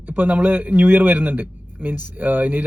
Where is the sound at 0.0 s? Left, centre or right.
Right.